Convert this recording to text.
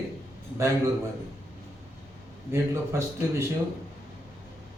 బెంగళూరు మాది. దీంట్లో ఫస్ట్ విషయం.